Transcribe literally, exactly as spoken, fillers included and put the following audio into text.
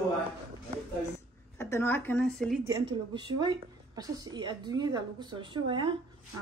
Haddana waa kana saliiddii inta lagu shubay, basasha iyo adduunyada lagu soo shubayaa.